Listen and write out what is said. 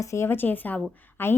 సేవ చేశావు.